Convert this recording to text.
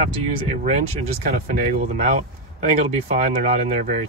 Have to use a wrench and just kind of finagle them out. I think it'll be fine. They're not in there very